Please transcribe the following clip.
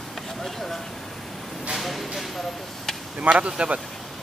500 dapat.